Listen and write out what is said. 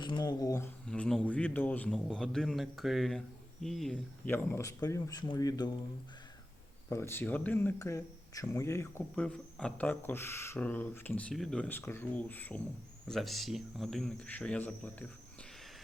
Знову відео, знову годинники. І я вам розповім в цьому відео про ці годинники, чому я їх купив, а також в кінці відео я скажу суму за всі годинники, що я заплатив.